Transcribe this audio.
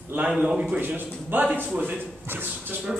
line long equations, but it's worth it. It's just very